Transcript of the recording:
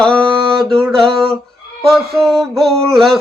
పశువుల.